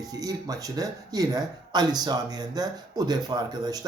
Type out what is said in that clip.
İlk maçını yine Ali Sami Yen'de bu defa arkadaşlar.